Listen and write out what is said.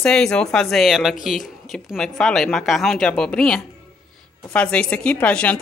Vocês, eu vou fazer ela aqui, tipo, como é que fala? É macarrão de abobrinha. Vou fazer isso aqui pra janta.